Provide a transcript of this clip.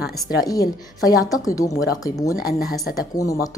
إسرائيل، فيعتقد مراقبون أنها ستكون.